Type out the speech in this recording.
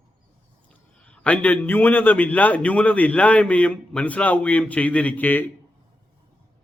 അതിന്റെ ന്യൂനതയില്ലായ്മയും മനസ്സിലാവുകയും ചെയ്തിരിക്കെ.